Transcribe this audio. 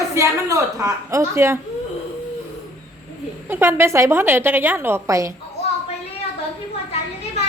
เสียมันโหลดเถอะ เออเสีย มึงปั่นไปใส่บ่ทันได้เอาจักรยานออกไป เอาออกไปเร็วตอนที่พ่อจ๋าอยู่ในบ้